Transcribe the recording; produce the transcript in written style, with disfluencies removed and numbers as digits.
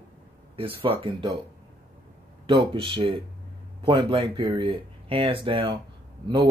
Is fucking dope. Dope as shit. Point blank period. Hands down. No.